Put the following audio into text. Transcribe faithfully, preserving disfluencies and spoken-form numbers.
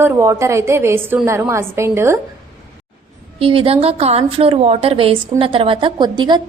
Water అయితే వేస్తున్నారు మా హస్బెండ్. ఈ విధంగా కార్న్ఫ్లోర్ వాటర్ వేసుకున్న తర్వాత కొద్దిగా.